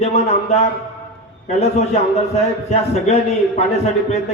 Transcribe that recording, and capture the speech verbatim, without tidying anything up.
विद्यमान आमदार, कैलासवासी आमदार साहेब, या सगळ्यांनी पाण्यासाठी प्रयत्न.